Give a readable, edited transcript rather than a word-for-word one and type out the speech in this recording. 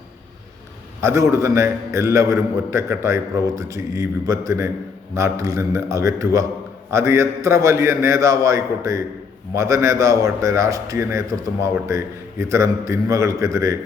അതുകൊണ്ട് തന്നെ എല്ലാവരും ഒറ്റക്കെട്ടായി പ്രവർത്തിച്ച് ഈ വിപത്തിനെ നാട്ടിൽ നിന്ന് അകറ്റുക. അത് എത്ര വലിയ നേതാവായിക്കോട്ടെ, മതനേതാവട്ടെ, രാഷ്ട്രീയ നേതൃത്വമാവട്ടെ, ഇത്തരം തിന്മകൾക്കെതിരെ.